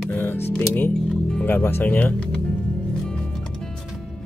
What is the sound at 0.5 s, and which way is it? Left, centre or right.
Speech, left.